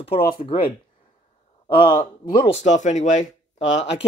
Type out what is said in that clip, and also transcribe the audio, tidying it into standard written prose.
to put off the grid. Little stuff anyway. I can't.